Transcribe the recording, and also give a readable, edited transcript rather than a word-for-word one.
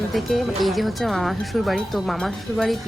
থেকে এই যে হচ্ছে মামা শ্বশুর বাড়ি, তো মামা শ্বশুর বাড়ি।